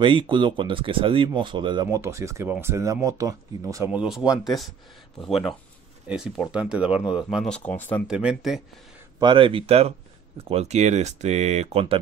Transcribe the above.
Vehículo cuando es que salimos o de la moto si es que vamos en la moto y no usamos los guantes, pues bueno, es importante lavarnos las manos constantemente para evitar cualquier contaminación.